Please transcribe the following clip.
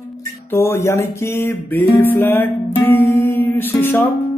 तो यानी कि B flat B C sharp.